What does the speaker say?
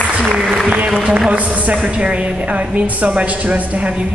To be able to host the Secretary, and it means so much to us to have you.